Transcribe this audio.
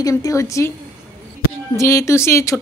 କେମିତି ହେଉଛି। ଯେହେତୁ ସେ ଛୋଟ।